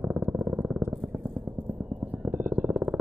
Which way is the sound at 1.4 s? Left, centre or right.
Right.